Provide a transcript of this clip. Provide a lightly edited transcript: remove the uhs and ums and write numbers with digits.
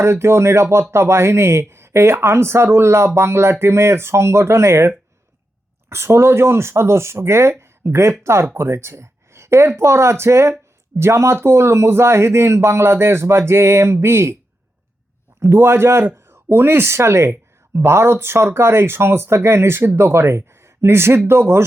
ভারতীয় নিরাপত্তা বাহিনী এই আনসারুল্লাহ বাংলা টিমের সংগঠনের 16 জন সদস্যকে গ্রেপ্তার করেছে। এরপর আছে জামাতুল মুজাহিদিন বাংলাদেশ বা জেএমবি। 2019 সালে ভারত সরকার এই সংস্থাকে নিষিদ্ধ করে। নিষিদ্ধ।